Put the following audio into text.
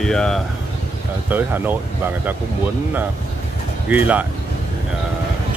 Tới Hà Nội và người ta cũng muốn ghi lại.